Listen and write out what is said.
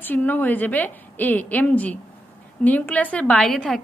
চিহ্ন হয়ে যাবে এ, এমজি। নিউক্লিয়াসের বাইরে থাকে।